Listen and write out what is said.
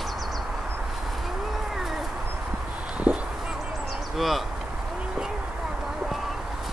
What?